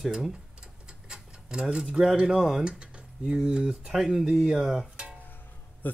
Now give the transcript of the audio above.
And as it's grabbing on, you tighten the